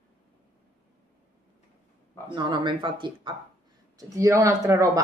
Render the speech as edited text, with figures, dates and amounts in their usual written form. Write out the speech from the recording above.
Basta. No, no, ma infatti, ah, cioè, ti dirò un'altra roba.